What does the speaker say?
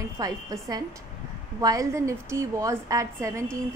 5%, while the Nifty was at 17.